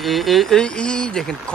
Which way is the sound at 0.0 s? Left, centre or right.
Centre.